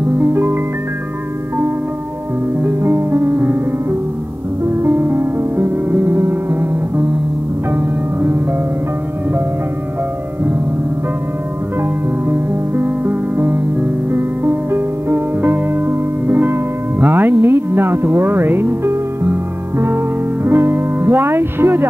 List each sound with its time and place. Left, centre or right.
0.3 s music: right
2.6 s music: right
4.6 s music: right
11.8 s music: right